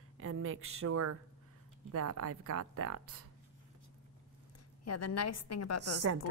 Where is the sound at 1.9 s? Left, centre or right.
Right.